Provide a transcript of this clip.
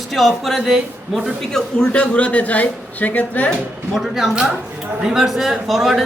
Of করে দেই, মোটরটিকে উল্টা ঘোরাতে চাই, সেক্ষেত্রে মোটরটি আমরা রিভার্সে ফরওয়ার্ডে।